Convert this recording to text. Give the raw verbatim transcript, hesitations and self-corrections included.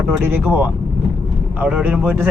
കോട്ടപ്പടിയിലേക്ക് പോവാം. അവിടെ എവിടെയെങ്കിലും പോയിട്ട്.